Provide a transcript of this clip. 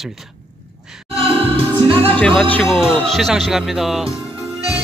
이제 마치고 시상식 합니다.